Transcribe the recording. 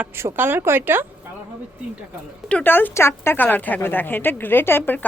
800। Colour কয়টা? Colour হবে তিনটা কালার। টোটাল চারটা কালার থাকবে। দেখেন, এটা গ্রে টাইপের।